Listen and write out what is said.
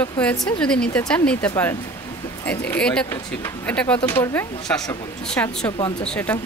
হয়েছে, যদি নিতে চান নিতে পারেন। এই যে এটা, এটা কত পড়বে? 750। 750। এটা।